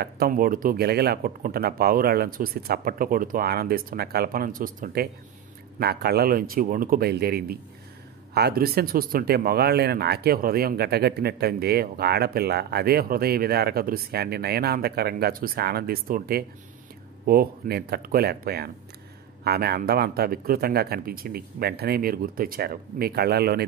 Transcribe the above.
రక్తం ఓడుతూ గిలగిలా కొట్టుకుంటున్న పావురాళ్లను చూసి చప్పట్లు కొడుతూ ఆనందిస్తున్న కల్పనను చూస్తుంటే నా కళ్ళలోంచి వణుకు బయలుదేరింది. ఆ దృశ్యం చూస్తుంటే మగాళ్ళైన నాకే హృదయం గడ్డగట్టినట్టయిందే. ఒక ఆడపిల్ల అదే హృదయ విదారక దృశ్యాన్ని నయనానందకరంగా చూసి ఆనందిస్తూ ఉంటే ఓహ్, నేను తట్టుకోలేకపోయాను. ఆమె అందం అంతా వికృతంగా కనిపించింది. వెంటనే మీరు గుర్తొచ్చారు. మీ కళ్ళల్లోని